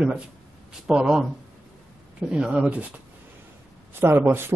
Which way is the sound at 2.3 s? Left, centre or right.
Centre.